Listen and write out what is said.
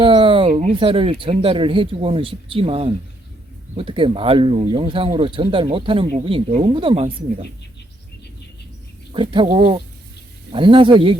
의사를 전달을 해주고는 싶지만 어떻게 말로 영상으로 전달 못하는 부분이 너무도 많습니다. 그렇다고 만나서 얘기.